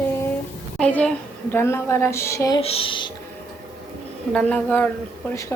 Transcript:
এই যে রান্না বাড়া শেষ, রান্নাঘর পরিষ্কার।